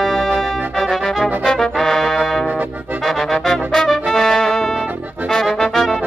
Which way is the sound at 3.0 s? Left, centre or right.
Centre.